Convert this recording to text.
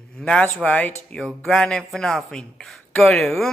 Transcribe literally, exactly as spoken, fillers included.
That's right, you're grounded for nothing. Go to room.